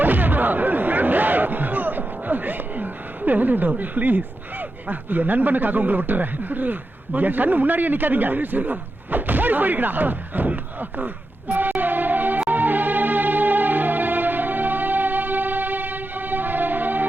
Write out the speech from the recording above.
வேணாம்டா, ப்ளீஸ். என் நண்பனுக்காக உங்களை விட்டுறேன். என் கண்ணு முன்னாடியே நிக்காதீங்க, ஓடி போயிருக்கடா.